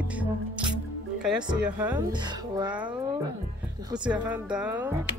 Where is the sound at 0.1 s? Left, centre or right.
Centre.